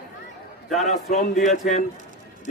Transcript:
যারা শ্রম দিয়েছেন।